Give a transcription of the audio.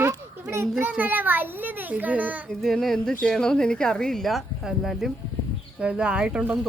ഇതിന് എന്ത് ചെയ്യണമെന്ന് എനിക്കറിയില്ല. എന്നാലും ഇതായിട്ടുണ്ടെന്ന്.